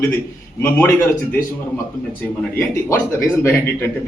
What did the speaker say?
ఇది మోడీ గారు వచ్చి దేశం వారు మొత్తం మీద చేయమన్నాడు. ఏంటి, what is the reason behind it అంటే?